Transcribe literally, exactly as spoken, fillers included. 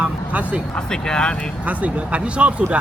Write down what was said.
คลาสสิก คลาสสิกนะฮะอันนี้ คลาสสิกเลยแต่ที่ชอบสุดอะ